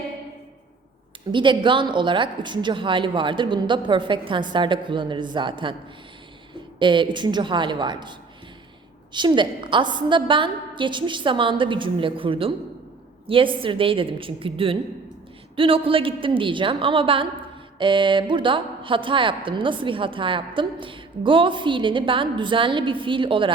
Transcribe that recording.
Bir de gone olarak üçüncü hali vardır. Bunu da perfect tense'lerde kullanırız zaten. Üçüncü hali vardır. Şimdi aslında ben geçmiş zamanda bir cümle kurdum. Yesterday dedim çünkü dün. Dün okula gittim diyeceğim ama ben burada hata yaptım. Nasıl bir hata yaptım? Go fiilini ben düzenli bir fiil olarak